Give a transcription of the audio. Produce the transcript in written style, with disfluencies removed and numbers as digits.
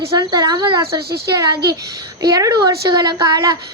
ಸಂತ ರಾಮದಾಸರ ಶಿಷ್ಯರಾಗಿ 2 ವರ್ಷಗಳ ಕಾಲ.